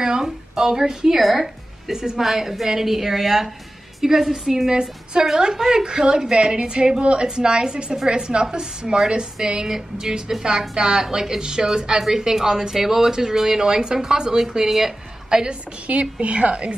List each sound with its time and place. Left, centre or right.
0.2 s a woman's voice: centre
12.0 s a woman's voice: centre
15.2 s a woman's voice: right
15.9 s a woman's voice: right